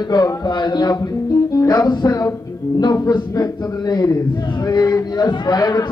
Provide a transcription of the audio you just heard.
Go, cause you have to send out enough respect to the ladies. See, yes, every